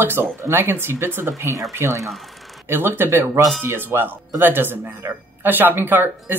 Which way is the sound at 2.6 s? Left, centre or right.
Right.